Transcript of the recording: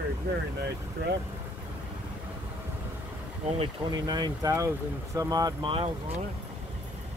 Very, very nice truck. Only 29,000 some odd miles on it.